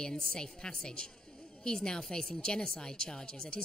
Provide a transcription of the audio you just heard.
Safe passage. He's now facing genocide charges at his